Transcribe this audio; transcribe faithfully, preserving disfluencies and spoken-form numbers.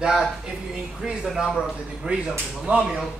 That if you increase the number of the degrees of the polynomial,